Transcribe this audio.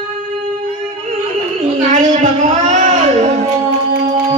Tay luôn bà con ơi.